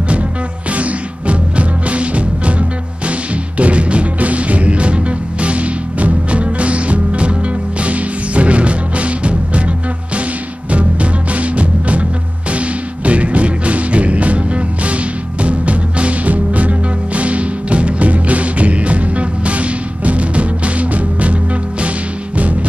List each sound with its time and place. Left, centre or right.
0.7 s music: right
10.7 s music: right
22.4 s music: right